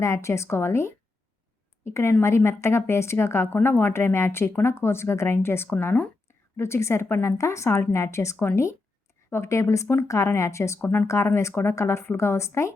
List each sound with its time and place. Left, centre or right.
0.0 s speech: left
10.8 s speech: left
11.0 s speech: left